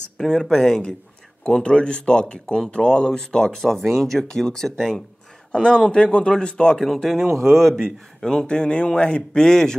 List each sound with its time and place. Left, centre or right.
0.2 s speech: centre
5.5 s speech: centre
6.8 s speech: centre
8.2 s speech: centre